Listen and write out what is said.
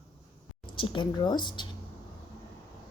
Chicken roast.